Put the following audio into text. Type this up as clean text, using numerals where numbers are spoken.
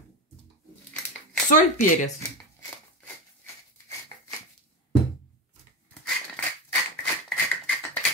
Соль, перец.